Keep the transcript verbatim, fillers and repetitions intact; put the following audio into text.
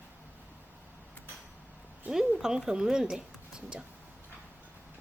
음, 방패 없는데, 진짜.